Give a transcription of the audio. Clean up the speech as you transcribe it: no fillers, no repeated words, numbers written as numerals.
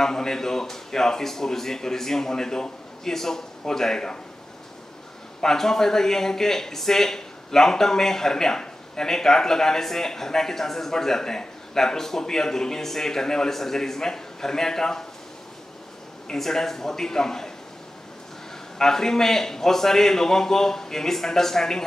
होने दो या ऑफिस को रिज्यूम होने दो, ये सब हो जाएगा। पांचवा फ़ायदा ये है कि इससे लॉन्ग टर्म में हर्निया यानी काट लगाने से हर्निया के चांसेस बढ़ जाते हैं। लैप्रोस्कोपी या दूरबीन से करने वाले सर्जरीज में हर्निया का इंसिडेंस बहुत ही कम है। आखिरी में बहुत सारे लोगों को ये मिसअंडरस्टैंडिंग।